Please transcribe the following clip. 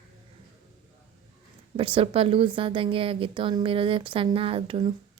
But ಸ್ವಲ್ಪ loose ಆದಂಗೆ ಆಗಿತ್ತು. ಅವ್ನು ಇರೋದೇ ಸಣ್ಣ ಆದ್ರೂ.